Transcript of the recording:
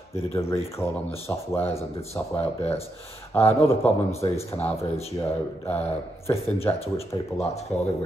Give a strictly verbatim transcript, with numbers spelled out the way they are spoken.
They did a recall on the softwares and did software updates. And other problems these can have is your uh, fifth injector, which people like to call it, which